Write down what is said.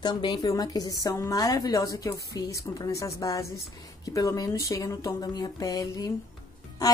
Também foi uma aquisição maravilhosa que eu fiz, comprando essas bases, que pelo menos chega no tom da minha pele.